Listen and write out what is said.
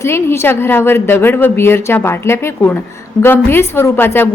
हिच्या घरावर दगड व बियरच्या बाटल्या फेकून गंभीर स्वरूपाचा.